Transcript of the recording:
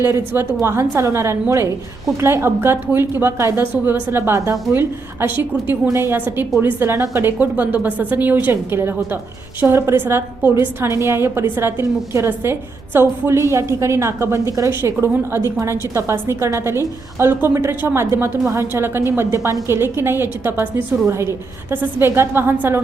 रिचवत वाहन चालवणाऱ्यांमुळे कुठलाही अपघात होईल किंवा कायदा सुव्यवस्थेला बाधा होईल अशी कृती होऊ नये यासाठी पोलीस दलानं कडेकोट बंदोबस्ताचं नियोजन केलेलं होतं. शहर परिसरात पोलीस ठाणेनिहाय परिसरातील मुख्य रस्ते, चौफुली या ठिकाणी नाकाबंदी करत शेकडोहून अधिक वाहनांची तपासणी करण्यात आली. अल्कोमीटरच्या माध्यमातून वाहन चालकांनी मद्यपान केले की नाही याची तपासणी सुरू राहिली. तसंच वेगात वाहन चालवणाऱ्या